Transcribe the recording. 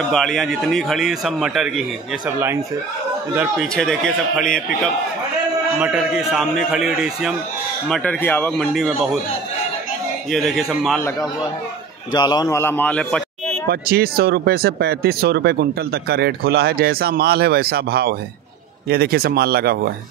गाड़ियाँ जितनी खड़ी हैं सब मटर की हैं, ये सब लाइन से। इधर पीछे देखिए सब खड़ी हैं पिकअप मटर की, सामने खड़ी है डीसीएम। मटर की आवक मंडी में बहुत है। ये देखिए सब माल लगा हुआ है, जालौन वाला माल है। 2500 रुपये से 3500 रुपये कुंटल तक का रेट खुला है। जैसा माल है वैसा भाव है। ये देखिए सब माल लगा हुआ है।